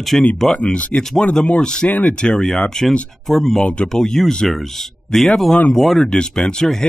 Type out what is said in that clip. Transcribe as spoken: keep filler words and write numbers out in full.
Any buttons, it's one of the more sanitary options for multiple users. The Avalon water dispenser